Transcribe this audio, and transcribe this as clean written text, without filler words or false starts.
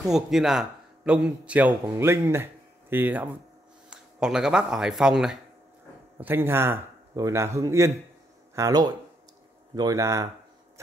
Khu vực như là Đông Triều, Quảng Ninh này thì hoặc là các bác ở Hải Phòng này, Thanh Hà, rồi là Hưng Yên, Hà Nội, rồi là.